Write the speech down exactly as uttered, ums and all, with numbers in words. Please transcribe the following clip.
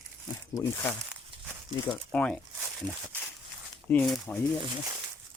วัวอินคา นี่ก็อ้อยนะครับ นี่หอยเยอะเลยนะ